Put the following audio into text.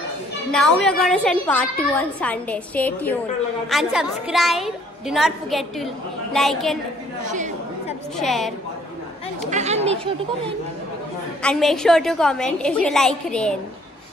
Now we are going to send part 2 on Sunday. Stay tuned and subscribe. Do not forget to like and share. And make sure to comment. And make sure to comment if you like rain.